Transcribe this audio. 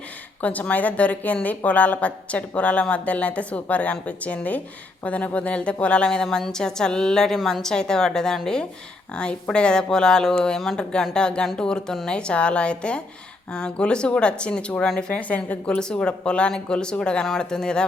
కొంచెం అయితే దొరికింది. పొలాల పచ్చటి పొలాల మధ్యలో అయితే సూపర్గా అనిపించింది. పొద్దున పొద్దున వెళ్తే పొలాల మీద మంచిగా చల్లటి మంచు అయితే పడ్డదండి. ఇప్పుడే కదా పొలాలు ఏమంటారు గంట గంట ఊరుతున్నాయి చాలా అయితే. గొలుసు కూడా వచ్చింది చూడండి ఫ్రెండ్స్, వెనక గొలుసు కూడా పొలానికి గొలుసు కూడా కనబడుతుంది కదా.